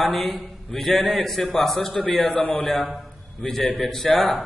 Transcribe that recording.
आणि विजयने 165 बिया जमवल्या. विजयपेक्षा.